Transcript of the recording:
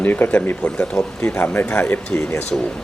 นี้ก็จะมีผลกระทบที่ทำให้ค่า FT เนี่ยสูง